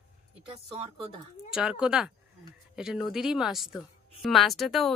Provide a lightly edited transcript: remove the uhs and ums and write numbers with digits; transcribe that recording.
এটা চরকোদা। চরকোদা, এটা নদীরই মাছ তো। মাছটা তো